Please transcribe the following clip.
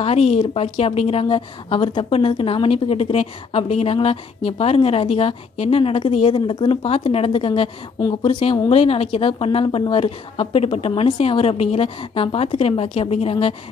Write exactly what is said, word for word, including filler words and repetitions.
Sorry பாக்கியா அப்படிங்கிறாங்க. அவர் தப்பு பண்ணதுக்கு நான் மன்னிப்பு கேட்டுக்கிறேன் அப்படிங்கிறாங்களா. இங்கே பாருங்க ராதிகா, என்ன நடக்குது ஏது நடக்குதுன்னு பார்த்து நடந்துக்கங்க. உங்கள் புருஷன் உங்களே நாளைக்கு ஏதாவது பண்ணாலும் பண்ணுவார், அப்படிப்பட்ட மனுஷன் அவர் அப்படிங்கிற, நான் பார்த்துக்கிறேன் பாக்கியா அப்படிங்கிறாங்க.